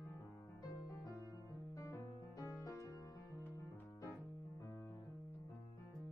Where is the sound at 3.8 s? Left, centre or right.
Left.